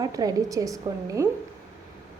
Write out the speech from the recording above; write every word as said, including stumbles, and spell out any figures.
Ready చేసుకోండి.